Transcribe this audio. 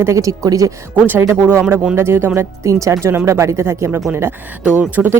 থেকে ঠিক করি যে কোন শাড়িটা পরবো। আমরা বোনরা যেহেতু আমরা 3-4 জন আমরা বাড়িতে থাকি, আমরা বোনেরা, তো ছোটো থেকে।